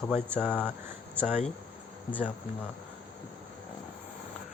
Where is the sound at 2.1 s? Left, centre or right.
Centre.